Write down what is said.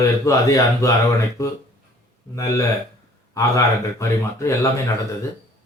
அதே அன்பு அரவணைப்பு, நல்ல ஆகாரங்கள் பரிமாற்றம் எல்லாமே நடந்தது.